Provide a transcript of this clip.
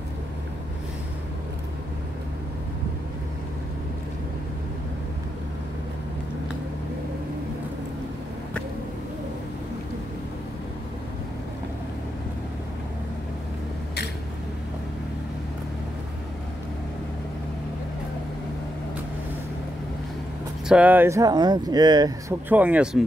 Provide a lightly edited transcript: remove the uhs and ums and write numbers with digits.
자, 이상, 예, 속초항이었습니다.